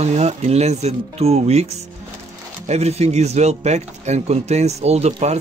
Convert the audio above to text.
In less than 2 weeks. Everything is well packed and contains all the parts.